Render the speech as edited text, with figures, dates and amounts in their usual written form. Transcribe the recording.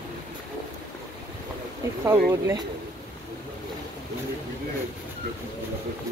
І холодне.